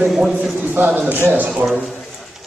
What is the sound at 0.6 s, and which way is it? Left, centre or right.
Speech, right.